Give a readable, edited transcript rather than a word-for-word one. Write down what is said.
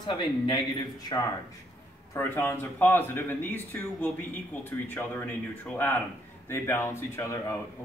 Have a negative charge. Protons are positive, and these two will be equal to each other in a neutral atom. They balance each other out.